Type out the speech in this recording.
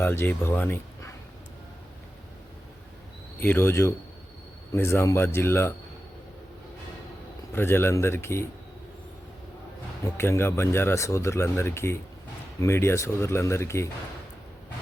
జై భవానీ. ఈరోజు నిజామాబాద్ జిల్లా ప్రజలందరికీ, ముఖ్యంగా బంజారా సోదరులందరికీ, మీడియా సోదరులందరికీ.